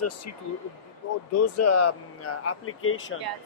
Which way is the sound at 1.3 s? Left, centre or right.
Left.